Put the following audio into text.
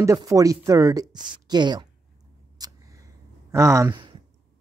1/43rd scale.